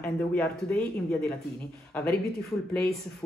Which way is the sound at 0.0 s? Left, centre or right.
Centre.